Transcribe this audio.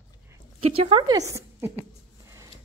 Get your harness.